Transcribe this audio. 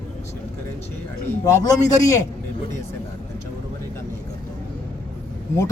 शेतकऱ्यांशी आणि प्रॉब्लेम इधर ही है. डेप्युटी SLR त्यांच्याबरोबर एक आम्ही हे करतो. मोठं.